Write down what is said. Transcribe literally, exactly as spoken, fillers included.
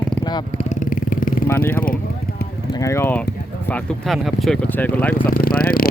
นะครับ ประมาณนี้ครับผม ยังไงก็ฝากทุกท่านครับ ช่วยกดแชร์กดไลค์กด subscribe ให้กับผม.